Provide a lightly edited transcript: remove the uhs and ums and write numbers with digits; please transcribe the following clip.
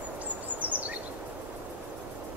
(no speech)